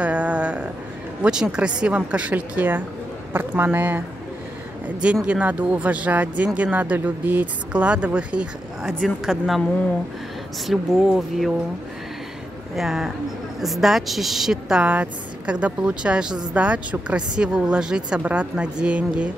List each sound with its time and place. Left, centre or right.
0.0 s a sound: centre
1.2 s speech: centre
8.8 s speech: centre
10.7 s speech: centre
12.7 s speech: centre